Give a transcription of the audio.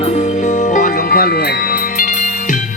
พ่อหลวงพ่อรวย